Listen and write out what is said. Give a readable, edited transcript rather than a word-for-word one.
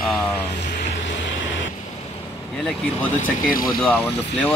ಏಲಕ್ಕಿ ಇರ್ಬೋದು, ಚಕ್ಕೆ ಇರ್ಬೋದು, ಆ ಒಂದು ಫ್ಲೇವರ್.